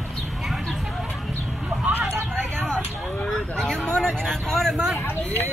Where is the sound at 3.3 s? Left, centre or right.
Centre.